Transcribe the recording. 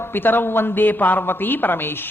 పితరౌ వందే Parvati పరమేశ్వర.